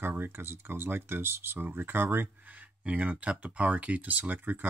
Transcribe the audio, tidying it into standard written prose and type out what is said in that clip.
Recovery, because it goes like this. So recovery, and you're going to tap the power key to select recovery.